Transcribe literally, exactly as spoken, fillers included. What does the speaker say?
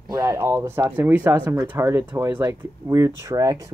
We're at all the stops, and we saw some retarded toys, like weird Shreks.